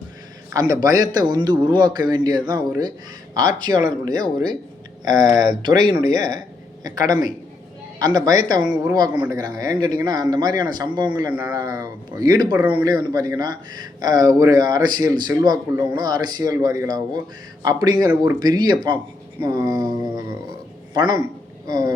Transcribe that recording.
அந்த பயத்தை வந்து உருவாக்க வேண்டியது தான் ஒரு ஆட்சியாளர்களுடைய ஒரு துறையினுடைய கடமை. அந்த பயத்தை அவங்க உருவாக்க மாட்டேங்கிறாங்க. ஏன்னு கேட்டிங்கன்னா, அந்த மாதிரியான சம்பவங்களை ஈடுபடுறவங்களே வந்து பார்த்திங்கன்னா ஒரு அரசியல் செல்வாக்கு உள்ளவங்களோ அரசியல்வாதிகளாகவோ அப்படிங்கிற ஒரு பெரிய பணம்.